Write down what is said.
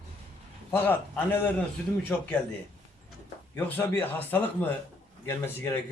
Fakat annelerinin sütü mü çok geldi? Yoksa bir hastalık mı gelmesi gerekiyor?